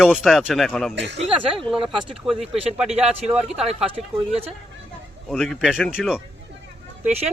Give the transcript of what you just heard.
অবস্থায় আছেন এখন আপনি? ঠিক আছে, ওনারা ফার্স্ট এড করে দিয়ে, পেশেন্ট পার্টি যারা ছিল আর কি, তারাই ফার্স্ট এড করে দিয়েছে। ওদের কি পেশেন্ট ছিল? পেশেন্ট।